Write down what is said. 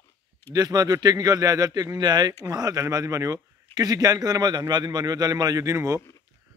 देशमा त्यो टेक्निकल ल्याए, टेक्निक ल्याए, उहाँलाई धन्यवाद दिनुपर्ने हो। कृषि ज्ञान केन्द्रमा धन्यवाद दिनुपर्ने हो जसले मलाई यो दिनुभयो।